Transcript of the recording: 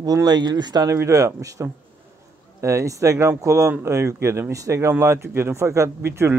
Bununla ilgili 3 tane video yapmıştım. Instagram Clone yükledim. Instagram Lite yükledim. Fakat bir türlü